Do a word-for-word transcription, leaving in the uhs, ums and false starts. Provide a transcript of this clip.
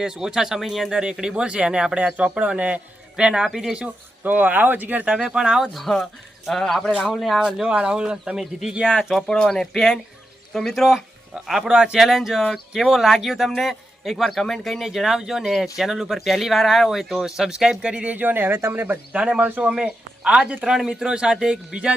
ઓછા સમયની અંદર એકડી બોલશે અને આપણે આ ચોપડો અને પેન આપી દઈશું. તો આવો જીગર, તમે પણ આવો. તો અ, આપણે રાહુલને આ લ્યો, આ રાહુલ, તમે જીતી ગયા ચોપડો અને પેન. તો મિત્રો, આપણો આ ચેલેન્જ કેવો લાગ્યો તમને એકવાર કમેન્ટ કરીને જણાવજો ને ચેનલ ઉપર પહેલી વાર આવ્યો હોય તો સબસ્ક્રાઈબ કરી દેજો. અને હવે તમને બધાને મળશું અમે આ જ ત્રણ મિત્રો સાથે એક બીજા.